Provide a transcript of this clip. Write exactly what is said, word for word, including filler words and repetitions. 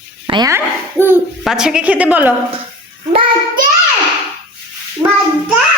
আয়ান, বাচ্চাকে খেতে বলো। বাচ্চা। বাচ্চা।